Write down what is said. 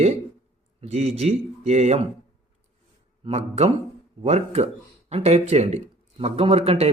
MAGGAM మగ్గం work అని type చేయండి. మగ్గం వర్క్ అని టైప్.